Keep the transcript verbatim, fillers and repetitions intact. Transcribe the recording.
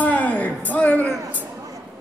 Ajde bre.